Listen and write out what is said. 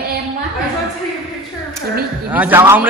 Em quá. À, chào ông.